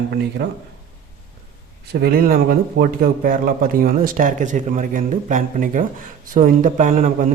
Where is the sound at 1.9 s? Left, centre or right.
Right.